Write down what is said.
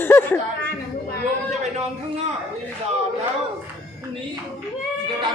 โยมจะไปนอนข้างนอกรีสอร์ทแล้วพรุ่งนี้กิจกรรม